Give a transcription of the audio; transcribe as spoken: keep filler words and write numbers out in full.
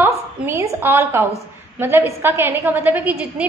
Of means all cows, मतलब इसका कहने का मतलब है कि जितनी।